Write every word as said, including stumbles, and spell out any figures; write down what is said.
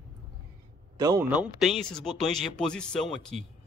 Então não tem esses botões de reposição aqui.